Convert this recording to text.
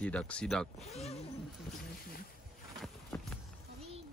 Sidak, sidak.